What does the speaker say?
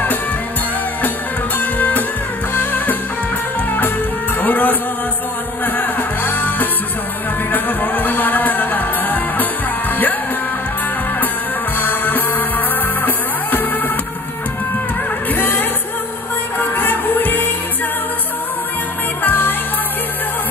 เราสองนะฮะ สุดสองงานเพลงนั้นก็ขอลงมาได้แล้วกันนะฮะ แค่ทำไมก็แค่ผู้หญิงเจ้าชู้ยังไม่ตายก็คิดดู